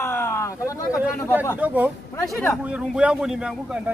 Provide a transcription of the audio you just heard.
Kamata tano baba. Kidogo. Kuna shida? Rungu yangu nimeanguka ndani.